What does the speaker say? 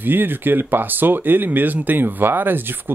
Vídeo que ele passou, ele mesmo tem várias dificuldades.